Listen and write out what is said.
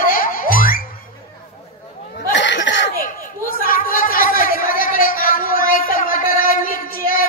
रे? बरं, ते जाऊ दे. तू सांग, तुला काय पाहिजे? माझ्याकडे आलू आहे, टमाटर आहे, मिरची आहे.